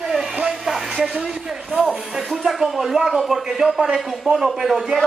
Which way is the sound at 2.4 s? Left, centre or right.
Centre.